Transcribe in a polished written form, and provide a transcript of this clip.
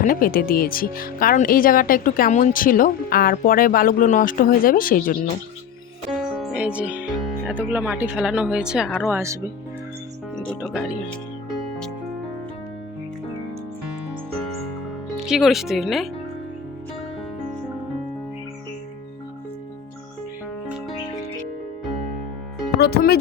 এখানে পেতে দিয়েছি, কারণ এই জায়গাটা একটু কেমন ছিল আর পরে বালুগুলো নষ্ট হয়ে যাবে সেই জন্য। এই যে এতগুলো মাটি ফেলানো হয়েছে, আরও আসবে দুটো গাড়ি। কি করিস তুই এখানে? প্রথমে।